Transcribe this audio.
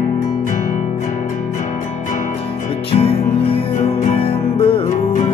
Can you remember?